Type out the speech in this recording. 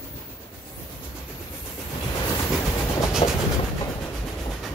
(no speech)